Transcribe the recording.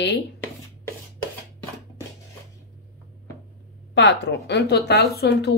4. În total sunt